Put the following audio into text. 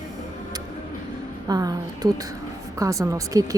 Тут вказано, скільки.